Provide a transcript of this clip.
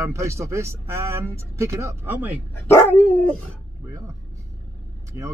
post office and pick it up, aren't we? We are. You know,